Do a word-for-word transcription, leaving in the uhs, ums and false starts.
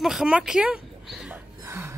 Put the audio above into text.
Mijn gemakje.